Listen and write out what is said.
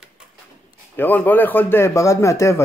ירון, בוא לאכול ברד מהטבע.